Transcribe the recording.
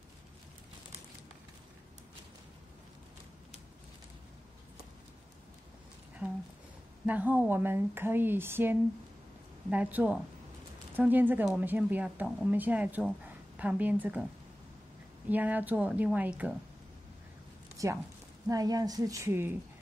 好，然后我们可以先来做中间这个，我们先不要动，我们先来做旁边这个，一样要做另外一个角，那一样是取。